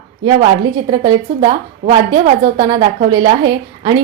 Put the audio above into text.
या वारली चित्रकलेत सुद्धा वाद्य वाजवताना दाखवलेलं आहे आणि.